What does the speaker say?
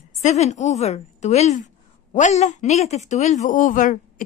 7 over 12 ولا negative 12 over.